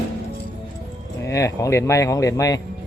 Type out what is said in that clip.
ของเหรียญไม้ของเหรียญไม้